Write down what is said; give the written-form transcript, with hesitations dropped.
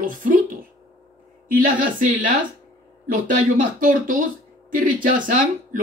Los frutos. Y las gacelas, los tallos más cortos que rechazan